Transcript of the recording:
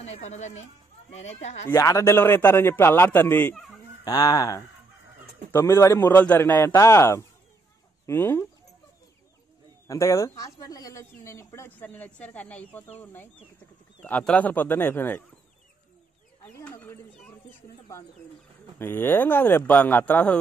పనులన్నీ నేనైతే ఏడ డెలివరీ అవుతారని చెప్పి అల్లాడుతుంది. 9 పడి 3 రోజులు జరిగినాయంట. అంతే కదా. హాస్పిటల్కి వెళ్ళి వచ్చింది నేను, ఇప్పుడే వచ్చేసాను. నేను వచ్చేసరికి అన్నీ అయిపోతూ ఉన్నాయి. చిక్క చిక్క చిక్క. అత్తరాసలు పొద్దున్నే అయిపోయినాయి. అది ఒక వీడియో ఒకరు తీసుకుంటే బాగుంటుంది. ఏం కాదులే అబ్బా, అత్తరాసలు.